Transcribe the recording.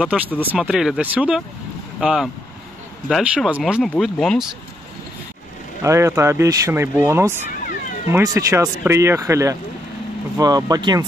За то, что досмотрели до сюда. А дальше, возможно, будет бонус. А это обещанный бонус. Мы сейчас приехали в.